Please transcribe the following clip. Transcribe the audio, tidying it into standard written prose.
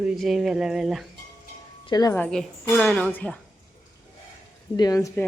જઈ વહેલા વહેલા. ચલા વાગે? 8:45 થયા. દેવાંશભાઈ.